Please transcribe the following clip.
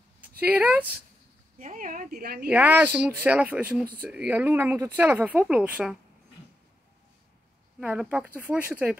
Zie je dat? Ja, die laat niet Ja, Luna moet het zelf even oplossen. Nou, dan pak ik de voorste tape.